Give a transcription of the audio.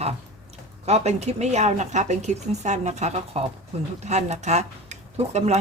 ก็เป็นคลิปไม่ยาวนะคะ เป็นคลิปสั้นๆนะคะ ก็ขอบคุณทุกท่านนะคะ ทุกกำลัง